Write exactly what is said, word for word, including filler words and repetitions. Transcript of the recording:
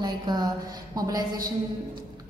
Like mobilisation.